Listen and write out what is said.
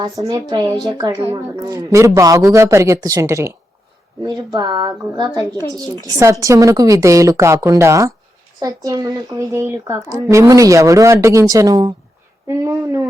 విశ్వాసమే ప్రయోజకరమగును. మీరు బాగుగా పరిగెత్తుచుంటిరి. మీరు బాగుగా పరిగెత్తుచుంటిరి. సత్యమునకు విధేయులు కాకుండా సత్యమునకు విధేయులు కాకుండా మిమ్మును ఎవడు అడ్డగించెను? మిమ్మును.